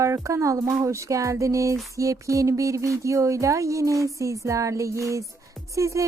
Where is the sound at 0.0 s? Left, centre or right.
Right.